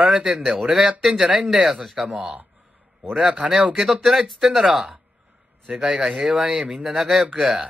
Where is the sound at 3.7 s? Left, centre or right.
Centre.